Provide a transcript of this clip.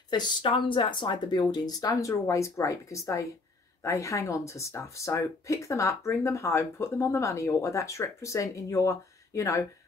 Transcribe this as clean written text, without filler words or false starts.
If there's stones outside the building, stones are always great because they hang on to stuff. So pick them up, bring them home, put them on the money altar. That's representing your, you know,